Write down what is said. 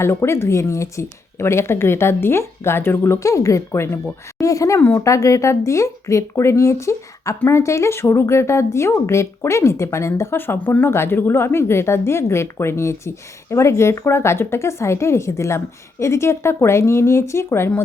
ভালো করে ধুয়ে নিয়েছি। এবারে একটা গ্রেটার দিয়ে গাজরগুলোকে গ্রেট করে নেব। আমি এখানে মোটা গ্রেটার দিয়ে গ্রেট করে নিয়েছি, আপনারা চাইলে সরু গ্রেটার দিয়েও গ্রেট করে নিতে পারেন। দেখো সম্পূর্ণ গাজরগুলো আমি গ্রেটার দিয়ে গ্রেট করে নিয়েছি। এবারে গ্রেট করা গাজরটাকে সাইডে রেখে দিলাম। এদিকে একটা কড়াই নিয়ে নিয়েছি, কড়াইয়ের মধ্যে।